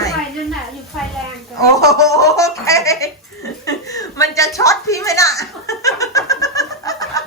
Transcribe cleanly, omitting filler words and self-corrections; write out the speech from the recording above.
ไฟนั่นน่ะอยู่ไฟแรง โอ้โหโอเค มันจะช็อตพี่ไหมน่ะ